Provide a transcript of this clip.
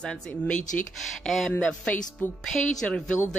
Mzansi Magic Facebook page revealed.